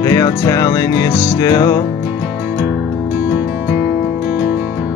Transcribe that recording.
They are telling you still.